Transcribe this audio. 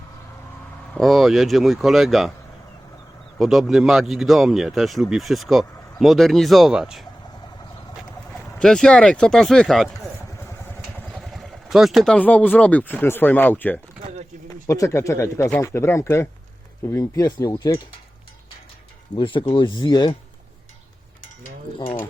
O, jedzie mój kolega. Podobny magik do mnie. Też lubi wszystko modernizować. Cześć Jarek, co tam słychać? Coś ty tam znowu zrobił przy tym swoim aucie. Poczekaj, czekaj, tylko zamknę bramkę, żeby mi pies nie uciekł. Bo jeszcze kogoś zje. O.